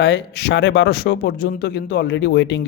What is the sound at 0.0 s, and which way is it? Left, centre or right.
Speech, left.